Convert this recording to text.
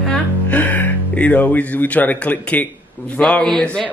Huh? You know, we try to click kick Vlogmas.